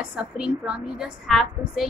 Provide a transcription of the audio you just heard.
Suffering from, you just have to say.